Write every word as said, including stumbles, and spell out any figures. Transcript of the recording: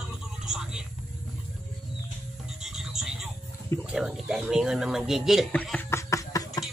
Sa mga kita mingon mga manggigil.